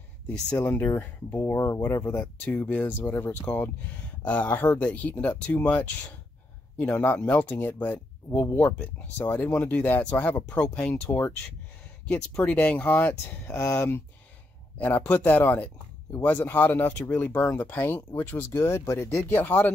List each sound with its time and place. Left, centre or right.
0.6 s speech: left
1.9 s a man's voice: left
14.8 s a man's voice: left